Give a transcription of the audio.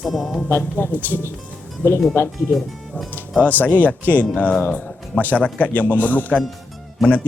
Bantuan macam ni boleh membantu dia orang? Saya yakin masyarakat yang memerlukan menanti.